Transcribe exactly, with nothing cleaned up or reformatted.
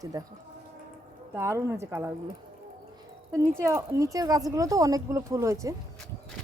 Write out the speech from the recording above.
দেখো দারুণ হয়েছে কালারগুলো। তো নিচে নিচের গাছগুলো তো অনেকগুলো ফুল হয়েছে।